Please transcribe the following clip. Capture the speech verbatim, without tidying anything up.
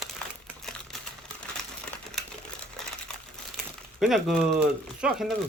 그냥 그 수확했는 거.